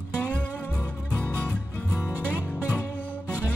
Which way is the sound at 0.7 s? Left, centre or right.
Centre.